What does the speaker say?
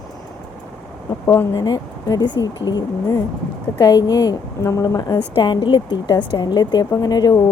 അപ്പോൾ അങ്ങനെ ഒരു സീറ്റിലിരുന്ന് ഒക്കെ കഴിഞ്ഞ് നമ്മൾ സ്റ്റാൻഡിലെത്തിയിട്ടാണ്. സ്റ്റാൻഡിലെത്തിയപ്പോൾ അങ്ങനെ ഒരു